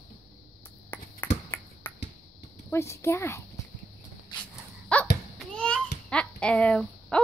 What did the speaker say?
What you got? Oh! Uh-oh.